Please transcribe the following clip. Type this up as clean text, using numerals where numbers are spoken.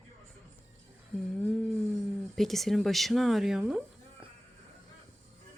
Peki senin başın ağrıyor mu?